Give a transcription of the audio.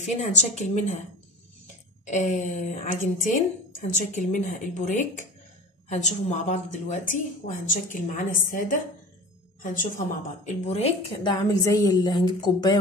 فين هنشكل منها عجينتين، هنشكل منها البوريك هنشوفه مع بعض دلوقتي، وهنشكل معانا السادة هنشوفها مع بعض. البوريك ده عامل زي اللي هنجيب كوباية.